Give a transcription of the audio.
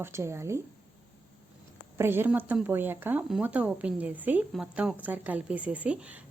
Of చేయాలి. Pressure మొత్తం పోయాక మూత ఓపెన్ చేసి మొత్తం ఒకసారి కలిపేసేసి.